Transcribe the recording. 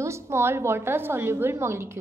Small water soluble molecule.